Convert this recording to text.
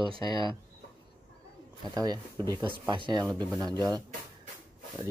Saya nggak tahu ya, lebih ke spice-nya yang lebih menonjol.